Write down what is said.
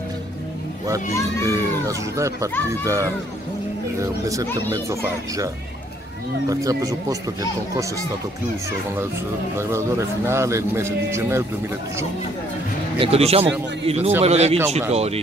Guardi, la società è partita un mesetto e mezzo fa già. Partiamo dal presupposto che il concorso è stato chiuso con la graduatoria finale il mese di gennaio 2018. Ecco, diciamo il numero dei vincitori.